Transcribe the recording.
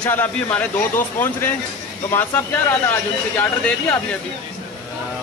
इंशाअल्लाह अभी हमारे दो दोस्त पहुंच रहे हैं। तो मान साहब क्या रहा था आज उनसे ऑर्डर दे दिया आपने अभी?